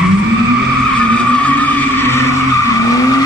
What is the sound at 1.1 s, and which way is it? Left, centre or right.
Vehicle, centre.